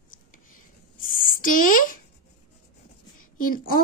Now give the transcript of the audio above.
Stay in.